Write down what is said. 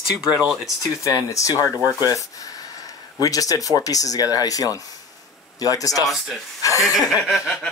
Too brittle, it's too thin, it's too hard to work with. We just did 4 pieces together. How you feeling? You like this stuff? Exhausted.